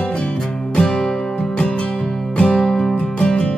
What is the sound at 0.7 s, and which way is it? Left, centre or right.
Music, centre.